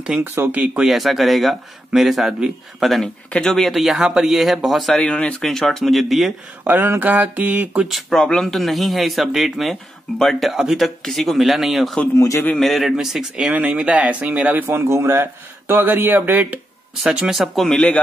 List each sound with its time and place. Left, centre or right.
0.5 s speech: right
0.8 s speech: centre
3.7 s speech: centre
4.9 s speech: centre
6.6 s speech: right
8.1 s speech: centre
12.2 s a man's voice: left
12.5 s speech: centre
12.9 s speech: centre
13.5 s speech: right
14.8 s speech: right
17.0 s speech: centre
17.4 s speech: centre